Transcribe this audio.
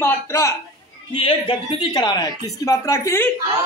मात्रा की एक गतिविधि कराना है। किसकी मात्रा की?